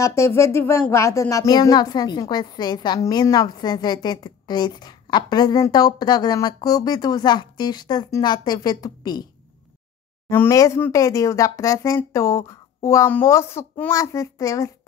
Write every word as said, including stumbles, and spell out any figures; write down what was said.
Na T V de Vanguarda, na T V mil novecentos e cinquenta e seis a mil novecentos e oitenta e três, apresentou o programa Clube dos Artistas na T V Tupi. No mesmo período, apresentou o Almoço com as Estrelas.